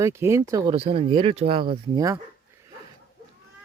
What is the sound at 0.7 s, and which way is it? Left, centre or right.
Speech, right.